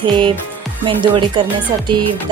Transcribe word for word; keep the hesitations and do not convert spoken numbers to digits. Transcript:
हे मेंदूवडे करण्यासाठी.